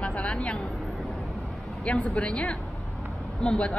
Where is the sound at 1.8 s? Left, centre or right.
Centre.